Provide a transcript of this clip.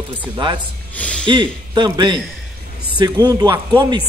Outras cidades. E também, segundo a comissão.